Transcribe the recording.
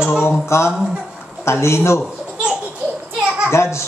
Mayroon kang talino. God's